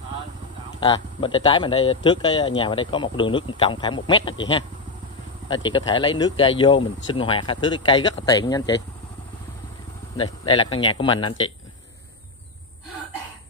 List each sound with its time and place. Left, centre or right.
0.7 s speech: centre
10.1 s speech: centre